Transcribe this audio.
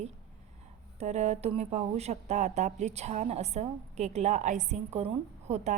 तर तुम्ही पाहू शकता, आता आपली छान असं केकला आयसिंग करून होत.